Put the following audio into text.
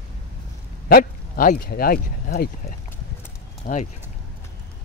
हट, आई है, आई है, आई है, आई है।